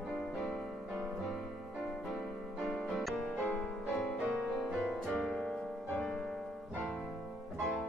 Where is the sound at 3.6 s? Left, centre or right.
Centre.